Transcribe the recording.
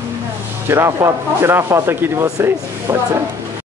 Tirar uma foto aqui de vocês? Pode ser?